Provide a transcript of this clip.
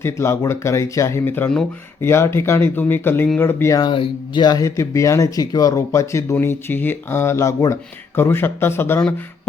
लागवड करायची आहे. मित्रांनो, या ठिकाणी तुम्ही कलिंगड बिया जे आहे ते बियाण्याची किंवा रोपाची दोन्हीचीही लागवड करू शकता. साधारण.